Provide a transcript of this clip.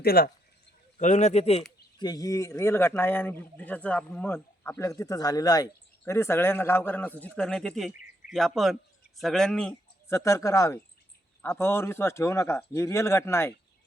त्याला कळवण्यात येते की ही रिअल घटना आहे आणि बिबट्याचं आगमन आपल्या तिथं झालेलं आहे. तरी सगळ्यांना गावकऱ्यांना सूचित करण्यात येते की आपण सगळ्यांनी सतर्क राहावे, अफवावर विश्वास ठेवू नका. ही रिअल घटना आहे.